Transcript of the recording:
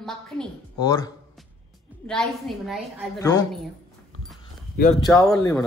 मखनी और राइस नहीं बनाई आज, बनानी नहीं है यार, चावल नहीं बना।